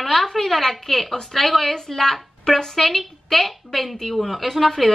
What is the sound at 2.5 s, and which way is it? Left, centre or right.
Speech, left.